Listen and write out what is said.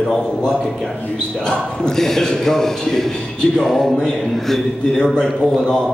All the luck had got used up as a coach. You go, oh man, did everybody pull it off?